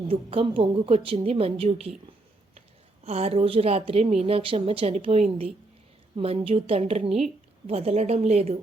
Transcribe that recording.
దుఃఖం పొంగుకొచ్చింది మంజుకి. ఆ రోజు రాత్రే మీనాక్షమ్మ చనిపోయింది. మంజు తండ్రిని వదలడం లేదు.